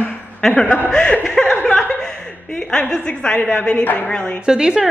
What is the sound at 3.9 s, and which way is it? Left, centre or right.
Speech, left.